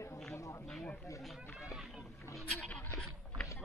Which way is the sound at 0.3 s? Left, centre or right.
Left.